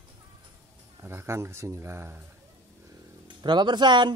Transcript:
Arahkan ke sini lah. Berapa persen?